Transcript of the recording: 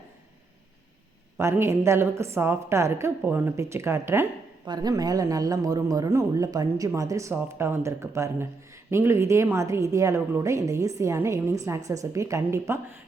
பாருங்கள் எந்த அளவுக்கு சாஃப்டாக இருக்குது. இப்போ ஒன்று பிச்சு காட்டுறேன் பாருங்கள். மேலே நல்லா மொறு மொறுன்னு உள்ள பஞ்சு மாதிரி சாஃப்டாக வந்திருக்கு பாருங்கள். நீங்களும் இதே மாதிரி இதே அளவுகளோட இந்த ஈஸியான ஈவினிங் ஸ்நாக்ஸ் ரெசிபியை கண்டிப்பாக